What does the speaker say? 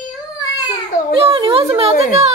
真的。哟，你为什么有这个？